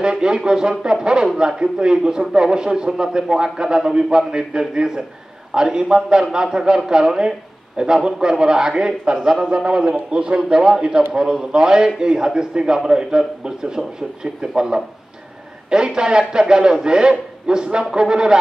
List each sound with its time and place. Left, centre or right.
0.0 s speech: right